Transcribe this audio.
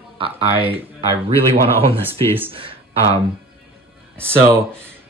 I really want to own this piece. So.